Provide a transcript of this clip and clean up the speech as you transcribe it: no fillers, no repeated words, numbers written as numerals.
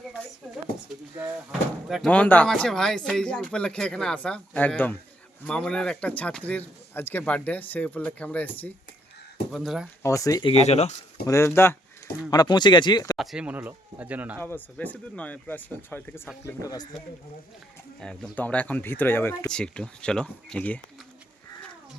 মোহনদা। আছে ভাই, সেই উপলক্ষে এখানে আসা। একদম। মামনের একটা ছাত্রীর আজকে বার্থডে, সেই উপলক্ষে আমরা এসেছি বন্ধুরা। অবশ্যই এগিয়ে চলো। দা, আমরা পৌঁছে গেছি, কাছেই মনে হলো, তার জন্য না। অবশ্যই বেশি দূর নয়, প্রায় 6 থেকে 7 কিলোমিটার রাস্তা। একদম। তো আমরা এখন ভিতরে যাবো একটু একটু, চলো এগিয়ে।